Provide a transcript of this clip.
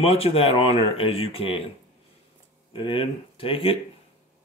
Much of that on there as you can. And then take it.